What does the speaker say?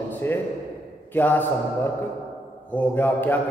से क्या संपर्क होगा, क्या।